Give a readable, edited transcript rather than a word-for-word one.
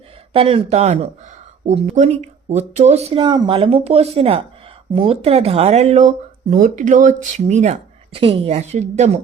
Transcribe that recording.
తనను తాను ఉమ్ముకొని ఉచ్చోసిన మలము పోసిన మూత్రధారల్లో నోటిలో చిమ్మిన నీ అశుద్ధము.